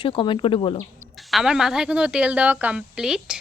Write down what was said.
Comment করে বলো। আমার মাথায় কিন্তু তেল দেওয়া কমপ্লিট।